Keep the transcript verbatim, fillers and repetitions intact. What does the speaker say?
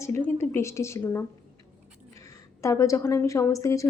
ছিল, কিন্তু বৃষ্টি ছিল না। তারপর যখন আমি সমস্ত কিছু।